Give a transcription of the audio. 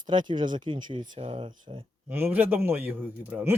Третій вже закінчується. Це. Ну вже давно їх брав. Ну,